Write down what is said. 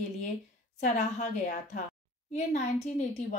के लिए सराहा गया था। ये 1981।